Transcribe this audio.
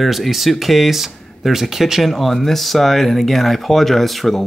There's a suitcase. There's a kitchen on this side, and again, I apologize for the